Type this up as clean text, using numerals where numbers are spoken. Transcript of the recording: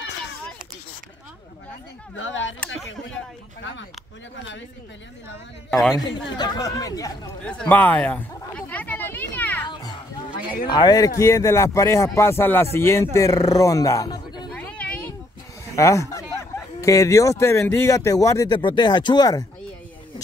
Vaya. A ver quién de las parejas pasa la siguiente ronda. ¿Ah? Que Dios te bendiga, te guarde y te proteja. Chugar.